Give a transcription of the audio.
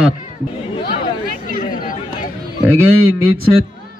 Again, it's a